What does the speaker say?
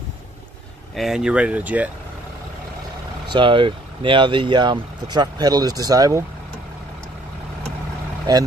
And you're ready to jet. So now the truck pedal is disabled and